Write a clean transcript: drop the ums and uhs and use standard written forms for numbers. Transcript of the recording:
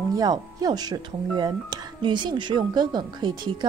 药，药食同源。女性食用桔梗可以提高。